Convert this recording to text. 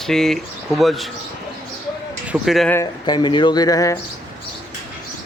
શ્રી ખૂબ જ સુખી રહે, કાયમી નિરોગી રહે.